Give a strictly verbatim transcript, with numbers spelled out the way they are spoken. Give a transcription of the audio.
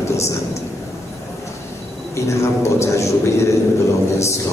می‌پردازند. این هم با تجربه انقلاب اسلامی.